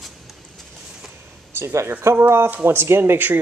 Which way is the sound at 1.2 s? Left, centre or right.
Right.